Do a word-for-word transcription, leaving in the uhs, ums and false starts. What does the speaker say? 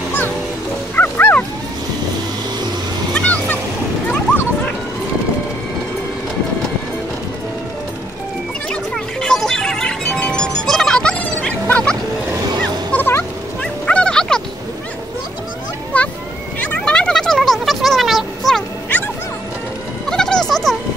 Oh, oh!